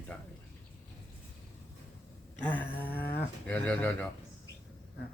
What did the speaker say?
ได้ เดี๋ยว เดี๋ยว เดี๋ยว เดี๋ยว